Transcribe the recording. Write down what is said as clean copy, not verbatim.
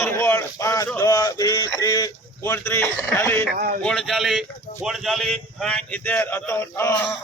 16, 5, 10, 20, 30, 35, 40, 39, 39, 60, 70, 78.